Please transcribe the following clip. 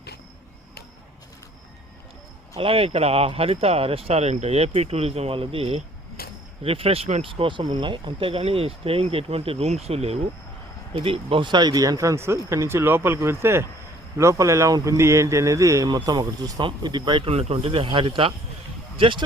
అలాగే ఇక్కడ హరిత restaurant AP tourism వాళ్ళది రిఫ్రెష్మెంట్స్ కోసం ఉన్నాయి, అంతేగాని స్టేయింగ్కి ఎటువంటి రూమ్స్ లేవు. ఇది బహుశా ఇది ఎంట్రన్స్. ఇక్కడ నుంచి లోపలికి వెళ్తే లోపల ఎలా ఉంటుంది ఏంటి అనేది మొత్తం అక్కడ చూస్తాం. ఇది బయట ఉన్నటువంటిది హరిత. జస్ట్.